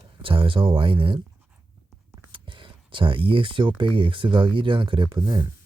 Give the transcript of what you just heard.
자, 그래서 y는 자, 2x제곱 빼기 x 더하기 1이라는 그래프는